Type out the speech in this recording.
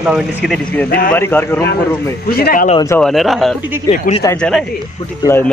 नभए निस्किँदै निस्किँदै दिनभरि घरको रुमको रुममै कालो हुन्छ भनेर। ए कुर्सी चाहिन्छ होला है। ल।